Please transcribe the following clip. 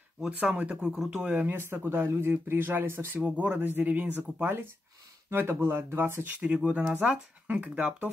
Вот самое такое крутое место, куда люди приезжали со всего города, с деревень закупались. Но это было 24 года назад, когда оптовка.